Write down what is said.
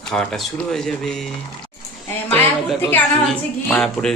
খাওয়াটা শুরু হয়ে যাবে। মায়াপুর থেকে আনা হচ্ছে ঘি। মায়াপুরের।